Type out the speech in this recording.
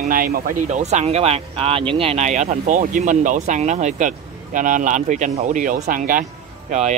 Này mà phải đi đổ xăng các bạn. Những ngày này ở thành phố Hồ Chí Minh đổ xăng nó hơi cực, cho nên là anh Phi tranh thủ đi đổ xăng cái. Rồi.